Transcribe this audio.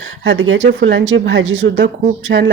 हादग्याच्या फुलांची भाजीसुद्धा खूप छान.